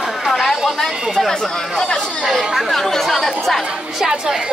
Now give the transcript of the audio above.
好，来，我们这个是一路车的站，下车。